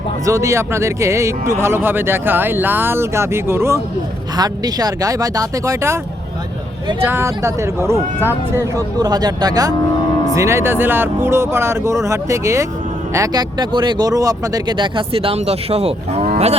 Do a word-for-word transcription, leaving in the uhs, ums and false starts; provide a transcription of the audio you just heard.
যদি আপনাদেরকে একটু ভালোভাবে দেখায়, লাল গাভী গরু, হাড্ডিসার গায়ে। ভাই, দাঁতে কয়টা? চার দাঁতের গরু, চাচ্ছে সত্তর হাজার টাকা। ঝিনাইদহ জেলার পুরো পাড়ার গরুর হাট থেকে এক একটা করে গরু আপনাদেরকে দেখাচ্ছি দাম দর সহ। ভাইজান।